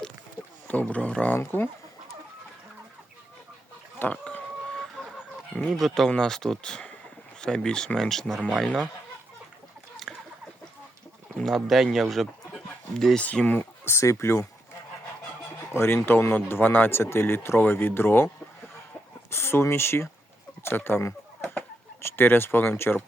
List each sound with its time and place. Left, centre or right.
0.7 s speech: centre
1.4 s speech: left
4.1 s chicken: centre
5.5 s speech: centre
10.1 s chicken: centre
11.3 s speech: centre
13.1 s speech: centre; by 14.4 s left
15.7 s speech: left
19.3 s speech: left